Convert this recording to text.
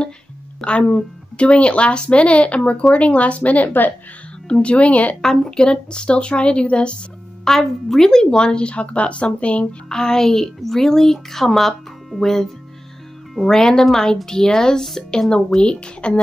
I'm doing it last minute. I'm recording last minute, but I'm doing it. I'm gonna still try to do this. I really wanted to talk about something. I really come up with random ideas in the week, and